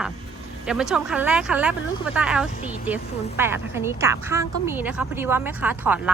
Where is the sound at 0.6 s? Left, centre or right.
Centre.